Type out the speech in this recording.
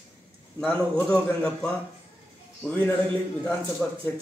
ನಾನು ಓದೋ ಗಂಗಪ್ಪ, ಹೂವಿನಹಡಗಲಿ ವಿಧಾನಸಭಾ ಕ್ಷೇತ್ರ.